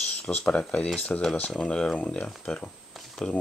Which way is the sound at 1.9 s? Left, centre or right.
Left.